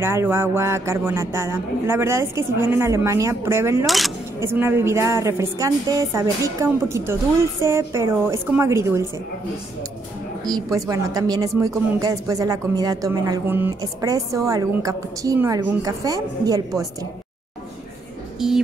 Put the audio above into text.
O agua carbonatada. La verdad es que si vienen a Alemania, pruébenlo. Es una bebida refrescante, sabe rica, un poquito dulce, pero es como agridulce. Y pues bueno, también es muy común que después de la comida tomen algún espresso, algún cappuccino, algún café y el postre. Y